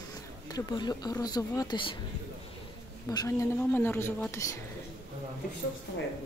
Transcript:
Треба розуватись. Бажання нема мене розуватись.